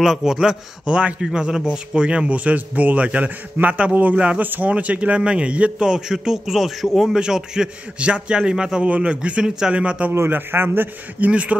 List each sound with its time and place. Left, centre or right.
0.0 s a man's voice: centre; by 3.3 s right
3.6 s a man's voice: right
4.1 s a man's voice: right
4.4 s speech: right
4.6 s a man's voice: right
5.9 s a man's voice: centre
7.2 s a man's voice: centre
8.8 s a man's voice: right
10.1 s a man's voice: right
11.1 s a man's voice: right